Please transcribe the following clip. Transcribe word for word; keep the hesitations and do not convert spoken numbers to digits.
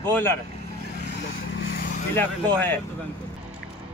Bowler तिलक को है।